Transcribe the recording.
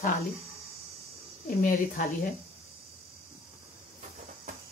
थाली, ये मेरी थाली है।